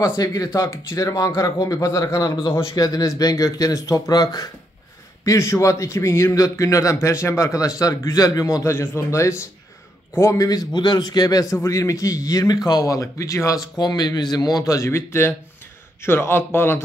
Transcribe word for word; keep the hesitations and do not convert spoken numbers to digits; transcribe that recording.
Sevgili takipçilerim, Ankara Kombi Pazarı kanalımıza hoş geldiniz. Ben Gökdeniz Toprak. bir Şubat iki bin yirmi dört günlerden Perşembe arkadaşlar, güzel bir montajın sonundayız. Kombimiz Buderus G B sıfır yirmi iki yirmi kavalık bir cihaz. Kombimizin montajı bitti. Şöyle alt bağlantı